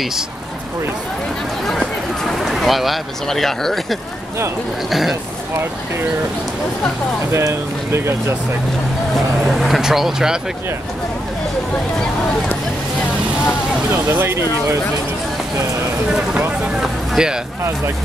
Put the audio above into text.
Police. Police. Why? What happened? Somebody got hurt? No. Parked here, and then they got just like control traffic? Yeah. You know, the lady was in the crossing. Yeah. Has like